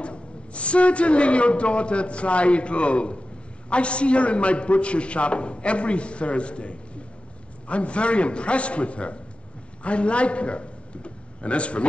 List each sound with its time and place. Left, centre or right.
0.0 s a man's voice: left